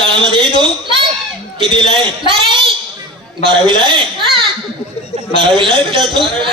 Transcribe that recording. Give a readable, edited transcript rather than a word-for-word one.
शाळामध्ये तू कितीला आहे? 12वी. 12वीला आहे? हा. 12वीला आहे बेटा तू?